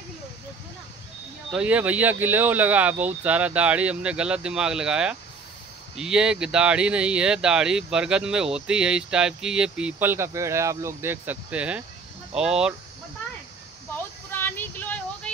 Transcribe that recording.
तो ये भैया गिलोय लगा है बहुत सारा, दाढ़ी हमने गलत दिमाग लगाया, ये दाढ़ी नहीं है, दाढ़ी बरगद में होती है इस टाइप की। ये पीपल का पेड़ है, आप लोग देख सकते हैं। और बहुत पुरानी गिलोय हो गई।